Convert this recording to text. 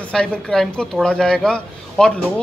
Cyber crime को तोड़ा जाएगा और लोगों।